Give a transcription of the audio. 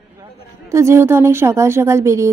তো যেহেতু অনেক সকাল সকাল বেরিয়ে